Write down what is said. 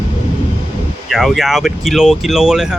ยาวๆเป็นกิโลกิโลเลยฮะ